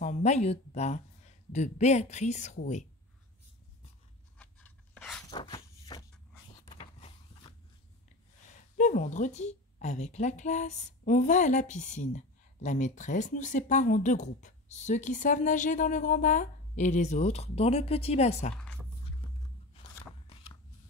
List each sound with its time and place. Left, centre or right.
0.0 s a woman's voice: left
4.4 s pant: centre
5.3 s walk: centre
6.6 s creak: left
8.7 s a woman's voice: left